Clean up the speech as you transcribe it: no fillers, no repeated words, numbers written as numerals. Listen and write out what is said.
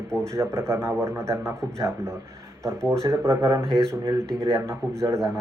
पोर्शेच्या प्रकरणावरनं त्यांना खूप झापलं. तर पोर्शेचं प्रकरण हे सुनील टिंगरे यांना खूप जड जाणार.